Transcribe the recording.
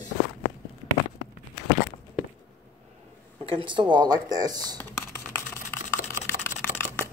Against the wall like this.